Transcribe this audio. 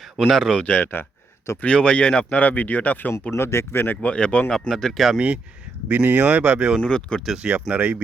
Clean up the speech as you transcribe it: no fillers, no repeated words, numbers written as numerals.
উনার রওজা এটা। তো প্রিয় ভাইয়াইন, আপনারা ভিডিওটা সম্পূর্ণ দেখবেন এবং আপনাদেরকে আমি বিনয়ভাবে অনুরোধ করতেছি, আপনারা এই।